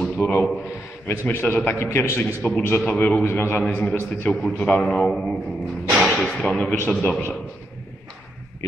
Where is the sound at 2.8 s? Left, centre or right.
Centre.